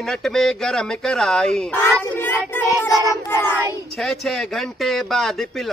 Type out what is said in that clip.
Minute में गरम कराई। 5 मिनट में गरम कराई। 6-6 घंटे बाद पिला।